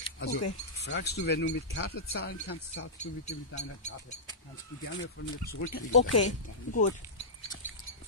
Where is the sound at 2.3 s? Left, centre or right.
Left.